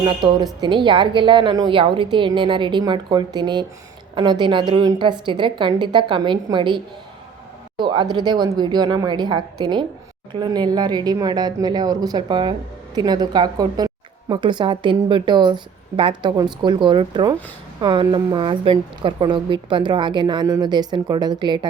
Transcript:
ತೋರಿಸ್ತೀನಿ. ಯಾರಿಗೆಲ್ಲ ನಾನು ಯಾವ ರೀತಿ ಎಣ್ಣೆನ ರೆಡಿ ಮಾಡ್ಕೊಳ್ತೀನಿ ಅನ್ನೋದೇನಾದರೂ ಇಂಟ್ರೆಸ್ಟ್ ಇದ್ದರೆ ಖಂಡಿತ ಕಮೆಂಟ್ ಮಾಡಿ, ಅದರದ್ದೇ ಒಂದು ವಿಡಿಯೋನ ಮಾಡಿ ಹಾಕ್ತೀನಿ. ಮಕ್ಕಳನ್ನೆಲ್ಲ ರೆಡಿ ಮಾಡಾದಮೇಲೆ ಅವ್ರಿಗೂ ಸ್ವಲ್ಪ ತಿನ್ನೋದಕ್ಕೆ ಹಾಕ್ಕೊಟ್ಟು, ಮಕ್ಕಳು ಸಹ ತಿಂದ್ಬಿಟ್ಟು ಬ್ಯಾಗ್ ತೊಗೊಂಡು ಸ್ಕೂಲ್ಗೆ ಹೊರಟರು. ನಮ್ಮ ಹಸ್ಬೆಂಡ್ ಕರ್ಕೊಂಡೋಗಿ ಬಿಟ್ಟು ಬಂದರು. ಹಾಗೆ ನಾನು ದೇವಸ್ಥಾನಕ್ಕೆ ಹೊರಡೋದಕ್ಕೆ ಲೇಟ್.